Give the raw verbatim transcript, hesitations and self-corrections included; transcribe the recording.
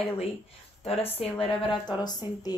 Mightily.